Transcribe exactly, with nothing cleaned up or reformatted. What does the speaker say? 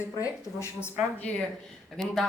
Проєкт, тому що насправді він дав.